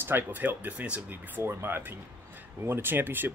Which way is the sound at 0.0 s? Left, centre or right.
Right.